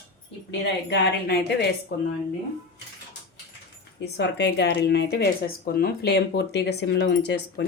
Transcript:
ఇప్పుడు ఇది గారెలను అయితే వేసుకుందాం అండి. ఈ సొరకాయ గారెలను అయితే వేసేసుకుందాం. ఫ్లేమ్ పూర్తిగా సిమ్లో ఉంచేసుకొని.